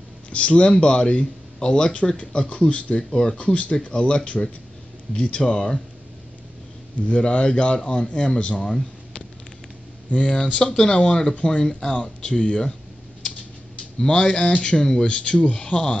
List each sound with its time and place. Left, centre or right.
0.3 s speech: left
3.5 s speech: left
5.5 s speech: centre
7.1 s speech: left
13.9 s speech: left